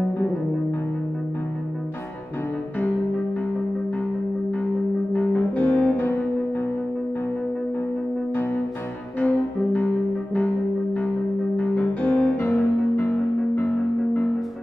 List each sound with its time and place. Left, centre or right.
5.1 s brass instrument: left
9.2 s music: left
11.5 s music: left
12.4 s music: left